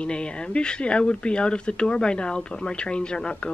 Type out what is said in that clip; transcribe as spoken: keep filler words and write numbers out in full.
A M Usually I would be out of the door by now, but my trains are not going.